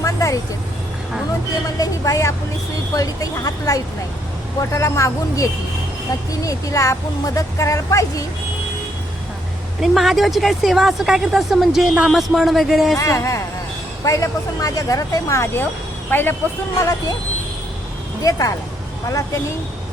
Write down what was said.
मंदारीचे म्हणून ते म्हणले, ही बाई आपली सुई पडली तर ही हात लावित नाही, पोटाला मागून घेतली, मग तिने तिला आपण मदत करायला पाहिजे. आणि महादेवाची काय सेवा असं काय करतात असं, म्हणजे नामस्मरण वगैरे असं? हा. पहिल्यापासून माझ्या घरात आहे महादेव, पहिल्यापासून मला ते देत आला, मला त्यांनी.